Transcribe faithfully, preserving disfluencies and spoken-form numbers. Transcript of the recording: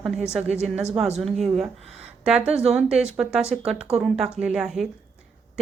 आपण हे सगळे जिन्नस भाजून घेऊया. त्यातच दोन तेजपत्ता असे कट करून टाकलेले आहेत.